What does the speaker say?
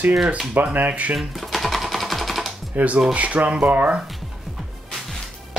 Here, some button action. Here's a little strum bar.